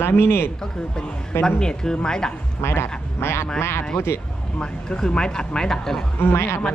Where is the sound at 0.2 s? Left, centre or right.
Left.